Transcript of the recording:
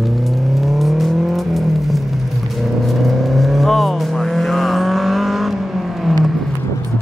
Oh my God.